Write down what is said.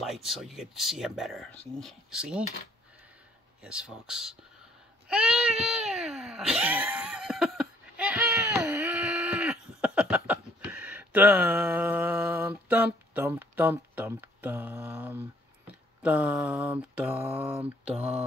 Light so you can see him better. See? See? Yes, folks. Dum, dum, dum, dum, dum, dum. Dum, dum, dum.